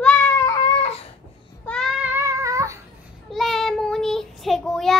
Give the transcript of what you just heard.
와, 와, 레몬이 최고야.